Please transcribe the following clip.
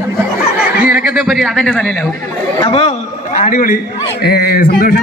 ഈ ഇറക്കത്തെ പറ്റി അതെന്റെ തലയിലാവും. അപ്പോ അടിപൊളി, സന്തോഷം.